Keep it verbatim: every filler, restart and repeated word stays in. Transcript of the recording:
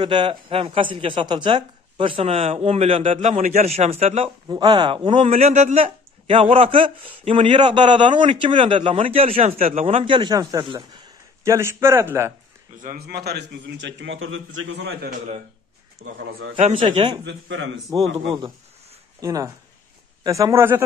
Yerda ham kasilka sotilacak. Birisini o'n million dedilar, buni kelishamiz dedilar. Ha, uni o'n million dedilar. Ya o'raqi, imini yiroq daradan o'n ikki million dedilar. Buni kelishamiz dedilar. Uni ham kelishamiz dedilar. Kelishib beradilar. O'zimiz motoristmiz, unchaki motorda o'tkazak bo'lsa aytadilar. Xudo xolasa. Hamisha aka. Tuzatib beramiz. Bo'ldi, bo'ldi. Ina. E sen murojaat.